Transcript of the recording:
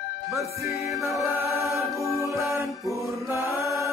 Bersinarlah bulan purnama.